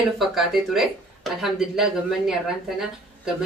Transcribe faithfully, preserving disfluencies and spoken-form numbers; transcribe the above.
Nu fakkaatee ture. Alhamdulillah, gammanni har'aan tana.